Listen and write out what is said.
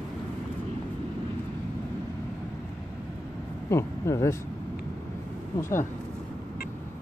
Oh, there it is. What's that?